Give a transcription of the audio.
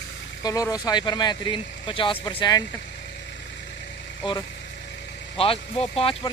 क्लोरोसाइपरमेथ्रिन 50% और वो 5।